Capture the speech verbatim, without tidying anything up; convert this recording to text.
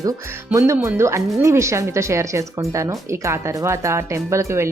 ముందు ముందు అన్ని విషయాలు మీతో షేర్ చేసుకుంటాను. ఇక ఆ తర్వాత టెంపుల్కి వెళ్ళి.